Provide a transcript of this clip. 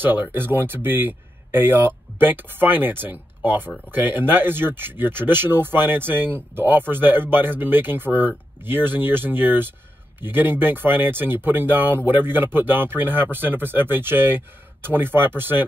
Seller is going to be a bank financing offer, okay? And that is your traditional financing, the offers that everybody has been making for years and years and years. You're getting bank financing, you're putting down whatever you're going to put down, 3.5% if it's FHA, 25%